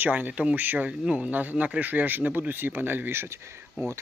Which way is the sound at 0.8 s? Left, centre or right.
Centre.